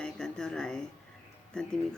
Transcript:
กันเท่าไหร่ ท่านที่มี